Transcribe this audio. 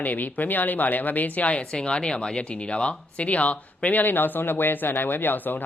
နေပြီး Premier League မှာလည်းအမှတ်ပေးဇယားရဲ့အဆင့်5နေရာမှာရပ်တည်နေတာပါ။ City ဟာ Premier League နောက်ဆုံးနှစ်ပွဲဆက်နိုင်ပွဲပျောက်ဆုံးထ